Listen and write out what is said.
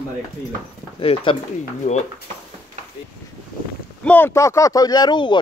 Értem, így volt. Mondta a Kata, hogy lerúgod.